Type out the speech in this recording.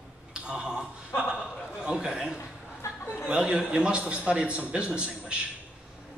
Uh-huh. Okay. Well, you must have studied some business English.